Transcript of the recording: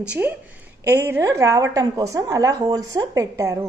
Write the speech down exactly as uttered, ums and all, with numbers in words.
నుంచి ఎయిర్ రావటం కోసం అలా హోల్స్ పెట్టారు.